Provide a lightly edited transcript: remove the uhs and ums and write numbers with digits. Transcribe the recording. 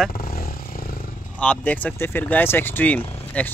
आप देख सकते हैं। फिर गाइस एक्सट्रीम।